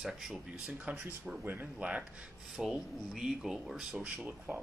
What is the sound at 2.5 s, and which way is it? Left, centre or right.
Speech, centre.